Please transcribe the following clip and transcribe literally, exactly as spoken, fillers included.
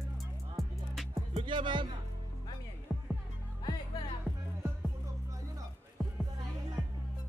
Look here, ma'am.